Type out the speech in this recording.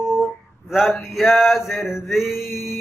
জাল ইয়া জের জি।